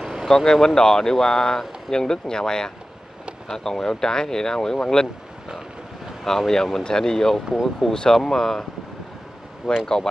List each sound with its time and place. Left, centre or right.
0.0 s vehicle: centre
0.5 s speech: centre
6.2 s speech: centre
9.6 s speech: centre